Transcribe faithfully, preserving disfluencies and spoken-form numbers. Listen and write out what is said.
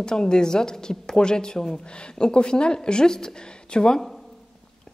Des autres qui projettent sur nous. Donc au final, juste, tu vois,